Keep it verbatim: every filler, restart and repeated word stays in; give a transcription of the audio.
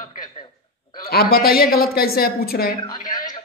आप बताइए गलत कैसे है, पूछ रहे हैं।